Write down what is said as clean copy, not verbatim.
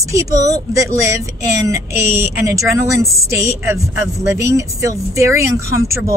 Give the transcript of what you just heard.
People that live in an adrenaline state of living feel very uncomfortable.